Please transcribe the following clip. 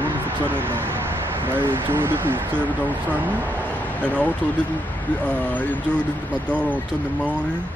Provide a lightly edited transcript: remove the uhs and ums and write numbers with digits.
Wonderful Sunday night. And I enjoy listening to service on Sunday, and I also enjoy listening to my daughter on Sunday morning.